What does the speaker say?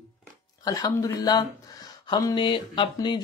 अल्हम्दुलिल्लाह हमने अपनी।